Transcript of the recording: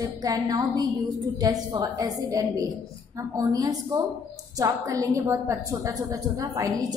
Can now be used to test for acid and base. हम onions को chop कर लेंगे, बहुत छोटा छोटा छोटा फाइनली।